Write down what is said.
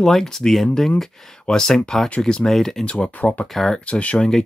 Liked the ending, where St. Patrick is made into a proper character, showing a